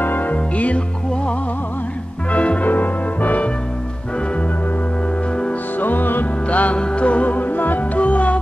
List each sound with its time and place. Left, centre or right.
0.0 s music: left
2.3 s music: left
5.8 s music: left
6.5 s music: left